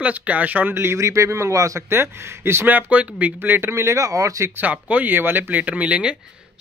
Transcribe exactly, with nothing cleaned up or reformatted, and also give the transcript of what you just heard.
Plus cash on delivery पे भी मंगवा सकते हैं। इसमें आपको एक बिग प्लेटर मिलेगा और सिक्स आपको ये वाले प्लेटर मिलेंगे।